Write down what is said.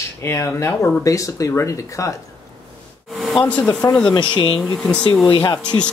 And now we're basically ready to cut. Onto the front of the machine, you can see we have two